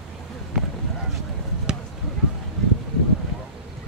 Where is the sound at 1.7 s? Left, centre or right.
Centre.